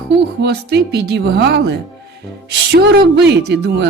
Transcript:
Хвости підівгали. Що робити, думає.